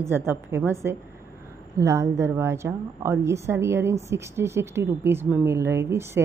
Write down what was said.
ज़्यादा फेमस है लाल दरवाज़ा। और ये सारी इयरिंग 60-60 रुपीज़ में मिल रही थी।